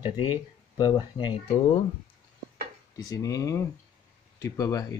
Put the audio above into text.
Jadi bawahnya itu di sini, di bawah.